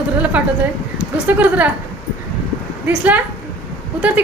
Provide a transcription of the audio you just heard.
रुद्राला पाठवतोय. घुसतो का रुद्रा? दिसला? उतर.